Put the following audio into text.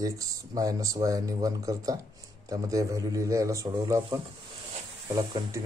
X minus Y आणि one करता त्यामध्ये व्हॅल्यू लिहिले, याला सोडवलं आपण, याला कंटिन्यू.